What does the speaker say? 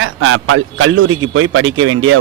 கல்லூரிக்கு போய் படிக்க வேண்டிய